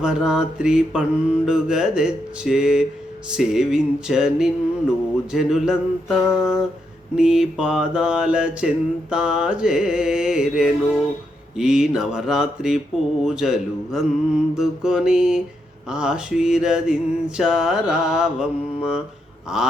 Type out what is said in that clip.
నవరాత్రి పండుగ తెచ్చే సేవించ నిన్ను జనులంతా నీ పాదాల చెంతా చేరెను. ఈ నవరాత్రి పూజలు అందుకొని ఆశీర్వదించారావమ్మ.